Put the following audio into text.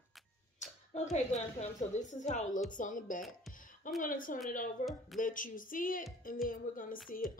Okay, Glam Fam, so this is how it looks on the back. I'm going to turn it over, let you see it, and then we're going to see it